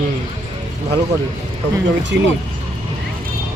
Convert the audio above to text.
ভালো করে ঠাকুরকে আমি চিনি।